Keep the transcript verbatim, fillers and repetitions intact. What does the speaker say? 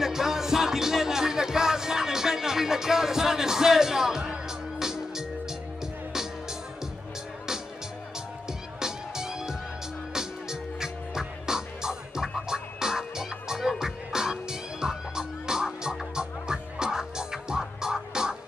Σαν τη Λένα, σαν εμένα, σαν εσένα.